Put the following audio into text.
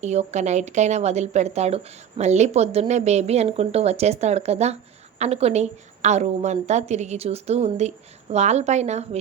ఈ ఒక్క నైట్కైనా వదిలిపెడతాడు, మళ్ళీ పొద్దున్నే బేబీ అనుకుంటూ వచ్చేస్తాడు కదా అనుకుని ఆ రూమ్ అంతా తిరిగి చూస్తూ ఉంది. వాల్ పైన.